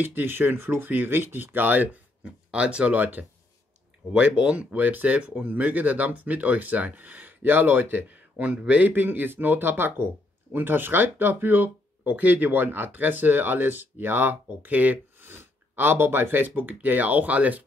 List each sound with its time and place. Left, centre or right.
0.0 s speech: right
4.1 s speech: centre
15.2 s speech: right